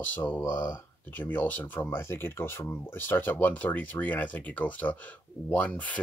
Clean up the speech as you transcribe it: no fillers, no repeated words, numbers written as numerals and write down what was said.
Also, the Jimmy Olsen from, I think it goes from, it starts at 133 and I think it goes to 150.